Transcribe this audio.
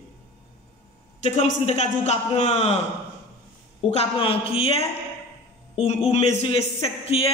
Se kòmsi m te ka di ou ka pran yon kiyè, ou mezire 7 kiyè.